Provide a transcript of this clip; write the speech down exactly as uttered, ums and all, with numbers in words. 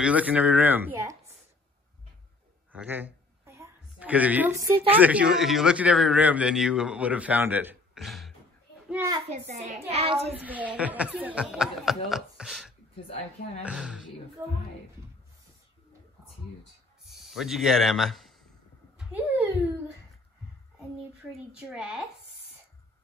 You looked in every room? Yes. Okay. I have. Because if you, Go sit back if you if you looked at every room, then you would have found it. No, that feels better. I just weird. Because I can't imagine you get you a five. That's huge. What'd you get, Emma? Ooh, a new pretty dress.